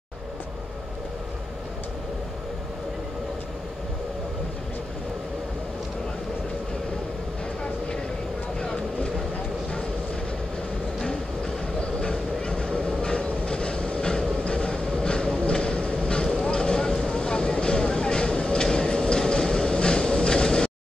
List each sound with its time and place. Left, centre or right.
8.5 s vehicle: left
11.1 s vehicle: left
12.9 s train: left
16.4 s vehicle: centre